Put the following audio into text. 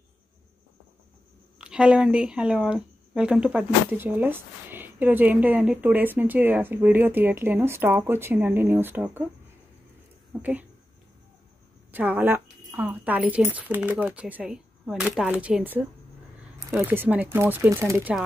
Hello అండి, hello all, welcome to Padmavathi jewellers. ఈరోజు ఏం లేదండి, 2 డేస్ నుంచి అసలు వీడియో తీయట్లేను. స్టాక్ వచ్చిందండి, new stock. Okay, చాలా తాళీ చైన్స్ ఫుల్గా వచ్చేసాయి. ఇవన్నీ తాళీ చైన్స్. ఇవి వచ్చేసి మనకి నోస్ పిన్స్ అండి. చాలా.